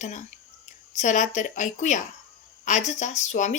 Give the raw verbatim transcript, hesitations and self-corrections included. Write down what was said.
चला तर ऐकूया आजचा स्वामी.